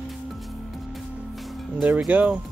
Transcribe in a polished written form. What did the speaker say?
And there we go.